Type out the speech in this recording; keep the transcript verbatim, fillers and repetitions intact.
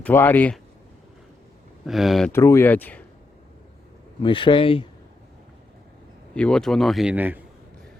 Тварі е, труять мишей, і от воно гине.